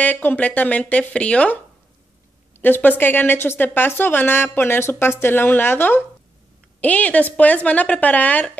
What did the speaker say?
Completamente frío. Después que hayan hecho este paso, van a poner su pastel a un lado. Y después van a preparar